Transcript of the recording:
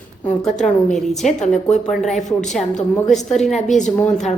કતરણ ઉમેરી છે. તમે કોઈ પણ ડ્રાયફ્રૂટ છે, આમ તો મગજતરીના બીજ મોહનથાળ.